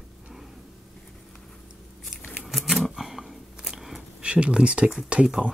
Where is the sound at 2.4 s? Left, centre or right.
Centre.